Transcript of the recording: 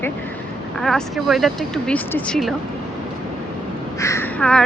আর আজকে ওয়েদারটা একটু বৃষ্টি ছিল। আর